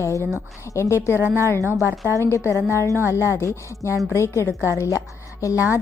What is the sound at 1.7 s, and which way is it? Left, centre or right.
Speech, right.